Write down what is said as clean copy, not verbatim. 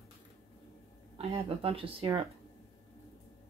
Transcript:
I have a bunch of syrup.